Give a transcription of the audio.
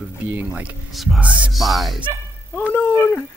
Of being like spies. Spies. Oh no!